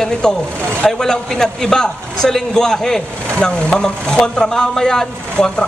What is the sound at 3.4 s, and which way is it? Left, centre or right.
Speech, left.